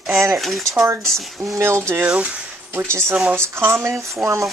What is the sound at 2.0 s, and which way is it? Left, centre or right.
Speech, right.